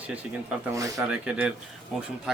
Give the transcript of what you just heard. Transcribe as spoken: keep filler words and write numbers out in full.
শেষে কিন্তু আর তেমন একটা র্যাকেটের মৌসুম থাকে।